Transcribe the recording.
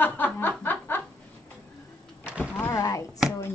All right, so.